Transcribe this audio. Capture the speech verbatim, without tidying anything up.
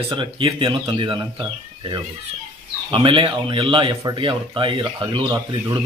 ಹೆಸರು ಕೀರ್ತಿಯನ್ನು ತಂದಿದ್ದಾನೆ ಅಂತ ಹೇಳ್ಬೋದು ಸರ್. ಆಮೇಲೆ ಅವನ ಎಲ್ಲ ಎಫರ್ಟ್ಗೆ ಅವ್ರ ತಾಯಿ ಹಗಲು ರಾತ್ರಿ ದುಡಿದು.